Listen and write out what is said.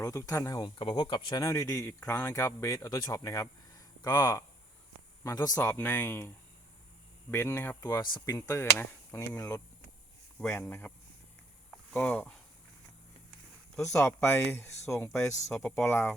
ทุกท่านนะครับผมกลับมาพบกับ channel ดีๆ อีกครั้งนะครับ Best Auto Shop นะครับ ก็ มาทดสอบใน เบนซ์นะครับตัว Sprinter นะตรงนี้เป็นรถ แวนนะครับ ก็ ทดสอบไปส่งไปสปปลาว.